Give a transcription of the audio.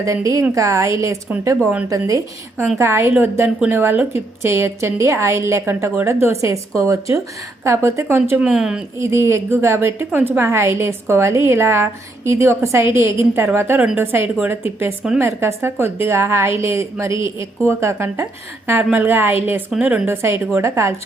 కదండి, ఇంకా ఆయిల్ వేసుకుంటే బాగుంటుంది. ఇంకా ఆయిల్ వద్దనుకునే వాళ్ళు కిప్ చేయొచ్చండి. ఆయిల్ లేకుండా కూడా దోశ వేసుకోవచ్చు. కాకపోతే కొంచెం ఇది ఎగ్గు కాబట్టి కొంచెం ఆయిల్ వేసుకోవాలి. ఇలా ఇది ఒక సైడ్ వేగిన తర్వాత రెండో సైడ్ కూడా తిప్పేసుకుని మరి కాస్త కొద్దిగా ఆయిల్ మరి ఎక్కువ కాకుండా నార్మల్గా ఆయిల్ వేసుకుని రెండో సైడ్ కూడా కాల్చు.